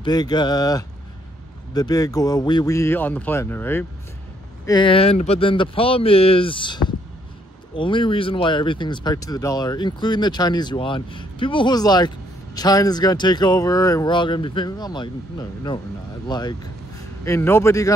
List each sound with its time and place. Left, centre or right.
0.0 s speech: centre